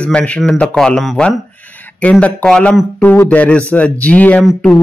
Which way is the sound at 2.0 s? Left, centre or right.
Left.